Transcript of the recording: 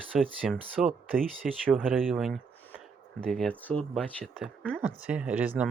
600, 700, 1000 гривень, 900, бачите? Ну, це різноманітні.